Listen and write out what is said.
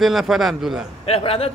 En la farándula. En la farándula.